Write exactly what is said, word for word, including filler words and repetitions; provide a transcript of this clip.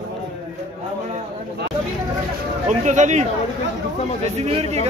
امتیاز علی.